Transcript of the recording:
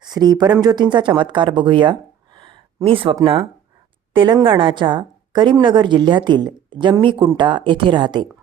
श्री परमज्योतींचा चमत्कार बघूया. मी स्वप्ना, तेलंगणाच्या करीमनगर जिल्ह्यातील जम्मीकुंटा येथे राहते.